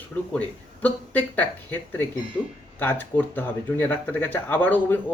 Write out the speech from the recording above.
শুরু করে প্রত্যেকটা ক্ষেত্রে কিন্তু কাজ করতে হবে। জুনিয়র ডাক্তারের কাছে আবারও।